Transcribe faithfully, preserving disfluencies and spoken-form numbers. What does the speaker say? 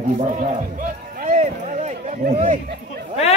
Barzagli.